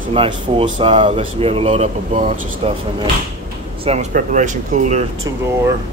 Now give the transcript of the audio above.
It's a nice full size. They should be able to load up a bunch of stuff in there. Sandwich preparation cooler, two-door.